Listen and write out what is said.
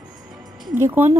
ये कौन?